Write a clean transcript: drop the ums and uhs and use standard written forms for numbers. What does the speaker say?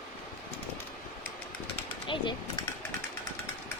এই যে।